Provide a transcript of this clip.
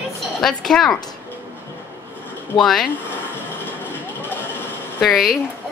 Let's count. 1, 3.